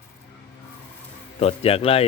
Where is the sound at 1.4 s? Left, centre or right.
Left.